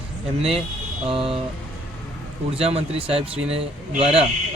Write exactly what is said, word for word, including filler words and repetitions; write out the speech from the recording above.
એમને અ, ઉર્જા મંત્રી સાહેબશ્રીને દ્વારા.